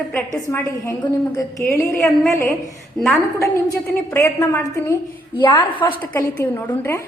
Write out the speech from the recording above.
Practice ಮಾಡಿ. ಹೆಂಗು ನಿಮ್ಗೆ ಕೇಳಿರಿ ಅಂದಮೇಲೆ ನಾನು ಕೂಡ ನಿಮ್ಮ ಜೊತೆನೇ ಪ್ರಯತ್ನ ಮಾಡ್ತೀನಿ. ಯಾರು ಫಸ್ಟ್ ಕಲಿತೀವಿ ನೋಡುನ್ರೆ.